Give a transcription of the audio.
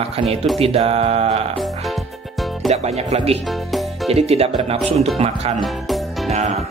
Makannya itu tidak banyak lagi, jadi tidak bernafsu untuk makan. Nah,